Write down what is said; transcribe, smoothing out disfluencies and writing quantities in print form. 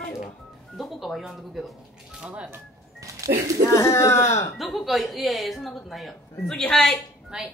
どこかは言わんとくけど。穴やな。どこか、いやいや、そんなことないよ。次、はい。はい。